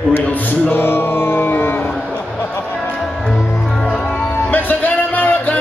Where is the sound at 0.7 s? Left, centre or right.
Left.